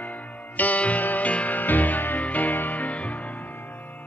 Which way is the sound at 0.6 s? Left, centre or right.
Left.